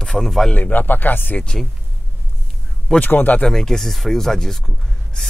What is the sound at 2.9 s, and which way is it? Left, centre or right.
Speech, left.